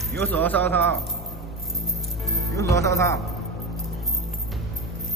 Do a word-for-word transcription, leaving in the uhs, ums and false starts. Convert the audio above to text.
你为什么要杀他？你为什么要杀他？